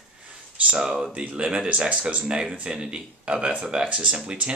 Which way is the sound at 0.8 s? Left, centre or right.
Centre.